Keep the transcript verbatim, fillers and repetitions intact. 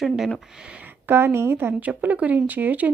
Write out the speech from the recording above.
ఉండెను. కానీ తన చెప్పుల గురించి.